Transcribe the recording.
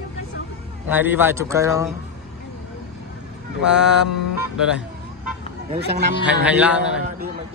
Ngày đi vài chục cây thôi. Và đây này. Sang năm hành lang này.